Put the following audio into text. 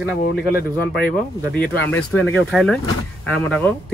নিচিনা বুলি ক'লে দুজন পাৰিব। যদি এইটো আৰ্মৰেষ্টটো এনেকৈ উঠাই লয়, আৰামত আকৌ।